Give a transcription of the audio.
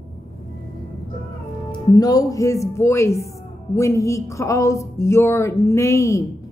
Know his voice when he calls your name.